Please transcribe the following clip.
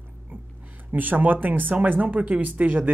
Me chamou a atenção, mas não porque eu esteja